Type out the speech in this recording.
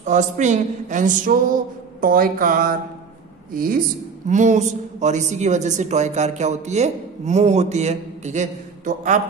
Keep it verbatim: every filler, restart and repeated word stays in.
Spring and so toy car is moves. और इसी की वजह से टॉय कार क्या होती है, मूव होती है, ठीक है। तो आप।